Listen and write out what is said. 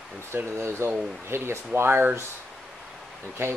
Instead of those old hideous wires and cables.